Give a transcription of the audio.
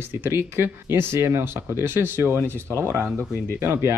Questi trick insieme a un sacco di recensioni, ci sto lavorando, quindi piano piano.